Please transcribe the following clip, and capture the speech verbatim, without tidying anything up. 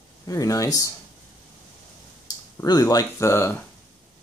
Very nice. Really like the